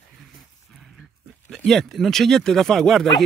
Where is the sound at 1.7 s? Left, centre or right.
Centre.